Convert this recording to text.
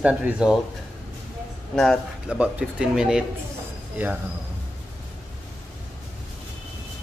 Instant result. Not about 15 minutes. Yeah.